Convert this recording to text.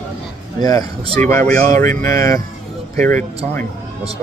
Yeah, we'll see where we are in period time, I suppose.